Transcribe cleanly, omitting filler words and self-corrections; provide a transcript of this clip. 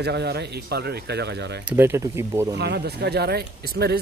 जगह जा रहा है, एक पाल रहे हो एक का जगह जा रहा है। तो better to keep both only. खाना 10 का जा रहा है, इसमें रिस्क।